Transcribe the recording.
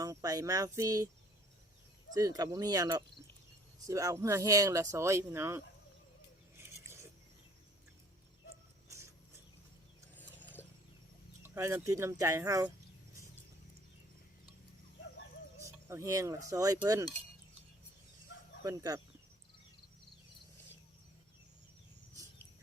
องไปมาฟรี ซึ่งกับบ่มีหยังดอก สิเอาเหือแห้งและซอยพี่น้อง ให้น้ำจิตน้ำใจเฮา เอาแห้งและซอยเพิ่น เพิ่นกับ